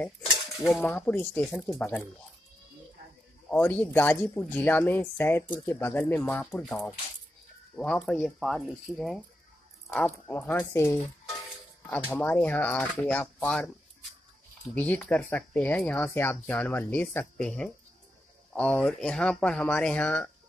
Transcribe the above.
वो महापुर स्टेशन के बगल में है और ये गाजीपुर ज़िला में सैदपुर के बगल में महापुर गांव है, वहाँ पर ये फार्म स्थित है। आप वहाँ से आप हमारे यहाँ आके आप फार्म विजिट कर सकते हैं, यहाँ से आप जानवर ले सकते हैं। और यहाँ पर हमारे यहाँ।